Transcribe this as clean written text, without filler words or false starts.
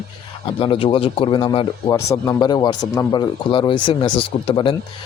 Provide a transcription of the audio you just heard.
আপনারা যোগাযোগ করবেন আমার হোয়াটসঅ্যাপ নাম্বারে, হোয়াটসঅ্যাপ নাম্বার খোলা রয়েছে, মেসেজ করতে পারেন।